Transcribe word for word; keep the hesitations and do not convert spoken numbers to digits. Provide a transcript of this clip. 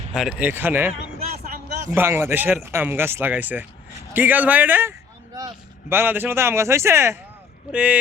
আর এখানে বাংলাদেশের আম গাছ লাগাইছে। কি গাছ ভাই এটা? বাংলাদেশের মধ্যে আম গাছ হয়েছে? ওরে।